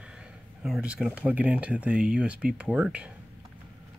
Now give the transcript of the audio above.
And we're just going to plug it into the USB port.